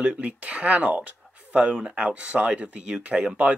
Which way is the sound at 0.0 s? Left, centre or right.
Right.